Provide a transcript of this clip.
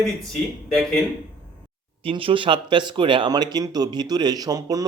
দিচ্ছি, দেখেন 307 প্যাচ করে আমার কিন্তু ভিতরে সম্পূর্ণ।